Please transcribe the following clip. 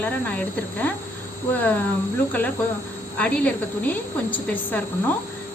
கலரை நான் எடுத்திருக்கேன். ப்ளூ கலர் அடியில் இருக்க துணி கொஞ்சம் பெருசாக இருக்கணும்.